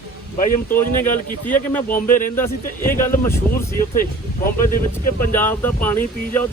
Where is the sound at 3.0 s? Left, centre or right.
Centre.